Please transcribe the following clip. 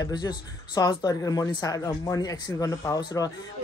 आएपछि सहज तरिकाले मनी एक्सचेन्ज गर्न पाओस् र।